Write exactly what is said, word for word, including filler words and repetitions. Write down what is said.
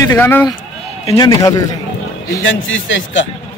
दिखाना, इंजन दिखा दो। इंजन सीज है इसका।